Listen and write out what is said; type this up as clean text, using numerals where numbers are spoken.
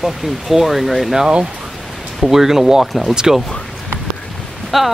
Fucking pouring right now, but we're gonna walk now. Let's go.